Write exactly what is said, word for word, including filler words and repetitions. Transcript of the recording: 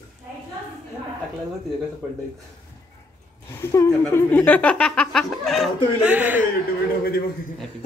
टाकला बघ तिथे कसं पडलंय. करणारच नाही. जातो मी लगेच युट्यूब व्हिडिओ मध्ये मग.